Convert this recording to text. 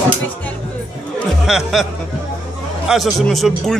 Ah, ça c'est monsieur Bruno.